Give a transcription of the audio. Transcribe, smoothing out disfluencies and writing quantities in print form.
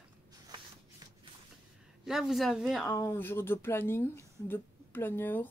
Là, vous avez un genre de planning, de planeur.